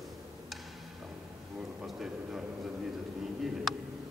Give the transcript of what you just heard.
Там можно поставить удар за 2-3 недели.